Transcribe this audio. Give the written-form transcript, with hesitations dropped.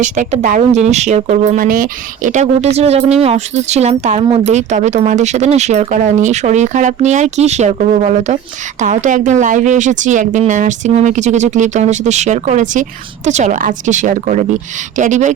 সাথে একটা দারুণ জিনিস শেয়ার করব। মানে এটা ঘটেছিল যখন আমি অসুস্থ ছিলাম তার মধ্যেই, তবে তোমাদের সাথে না শেয়ার করা নিয়ে, শরীর খারাপ নিয়ে আর কি শেয়ার করবো বলো তো। তাও তো একদিন লাইভে এসেছি, একদিন নার্সিংহোমে কিছু কিছু ক্লিপ তোমাদের সাথে শেয়ার করেছি। তো চলো আজকে শেয়ার করে দিই। Teddy bear.